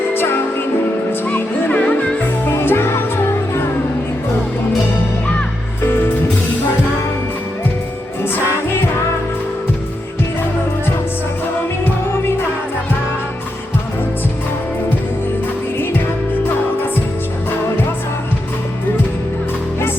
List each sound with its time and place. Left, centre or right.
0.1 s music: left
1.7 s music: left
8.2 s music: left